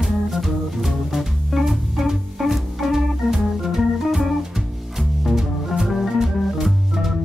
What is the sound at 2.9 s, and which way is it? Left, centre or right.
Organ, centre.